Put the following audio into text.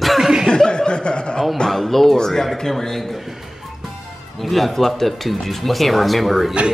Oh my lord. See how the camera angle. You done fluffed up too, Juice. We can't remember it.